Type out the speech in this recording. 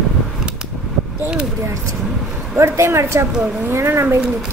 Time இப்படி அடிச்சிடணும். ஒரு time அடித்தா போதும். ஏன்னா நம்ம இந்த